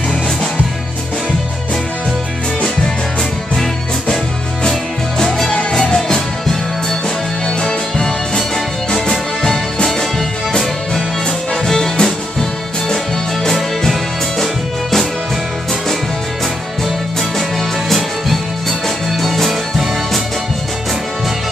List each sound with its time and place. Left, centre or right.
5.5 s music: left
7.4 s music: left
11.6 s music: centre
17.8 s music: centre